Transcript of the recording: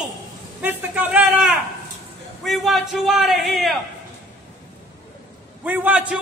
Mr. Cabrera, we want you out of here. We want you.